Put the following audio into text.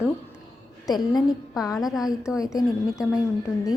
తెల్లని పాలరాయితో అయితే నిర్మితమై ఉంటుంది.